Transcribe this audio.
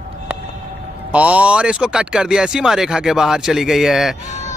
और इसको कट कर दिया, सीमा रेखा के बाहर चली गई है।